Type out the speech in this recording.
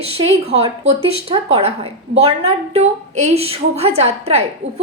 সেই ঘট প্রতিষ্ঠা করা হয়। বর্ণাঢ্য এই শোভাযাত্রায়।